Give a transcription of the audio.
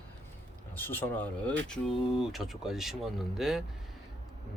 수선화를 쭉 저쪽까지 심었는데.